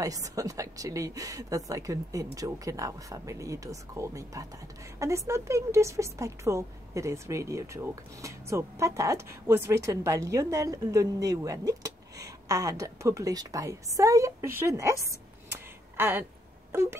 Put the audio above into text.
My son actually, that's like an in-joke in our family, he does call me Patate. And it's not being disrespectful, it is really a joke. So Patate was written by Lionel Le Néouarnec and published by Seuil Jeunesse. And it'll be